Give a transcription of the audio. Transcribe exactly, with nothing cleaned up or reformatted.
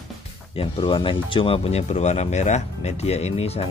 Yang berwarna hijau maupun yang berwarna merah. Media ini sangat